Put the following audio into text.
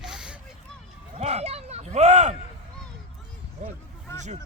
Іван! Іван! Ой, біжи.